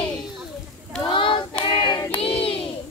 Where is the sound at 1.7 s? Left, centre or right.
Left.